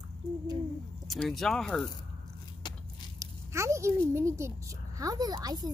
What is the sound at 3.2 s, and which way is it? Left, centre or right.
Speech, centre.